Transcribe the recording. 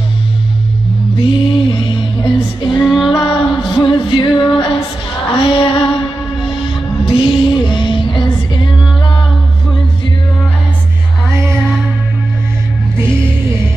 Being as in love with you as I am. Being as in love with you as I am. Being.